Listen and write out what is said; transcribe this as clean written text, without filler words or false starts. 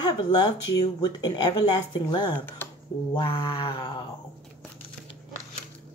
I have loved you with an everlasting love. Wow.